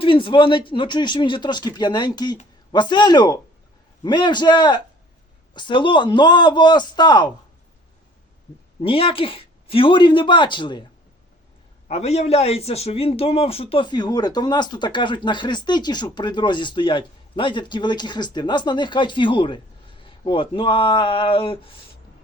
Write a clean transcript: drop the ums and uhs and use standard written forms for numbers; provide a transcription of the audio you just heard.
Він дзвонить, ну чую, що він вже трошки п'яненький. Василю, ми вже село Новостав. Ніяких фігурів не бачили. А виявляється, що він думав, що то фігури. То в нас тут так кажуть на хрести ті, що при дорозі стоять. Знаєте, такі великі хрести. В нас на них кажуть фігури. От, ну а.